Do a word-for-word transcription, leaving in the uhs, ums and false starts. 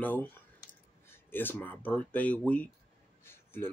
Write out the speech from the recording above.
Know it's my birthday week. And the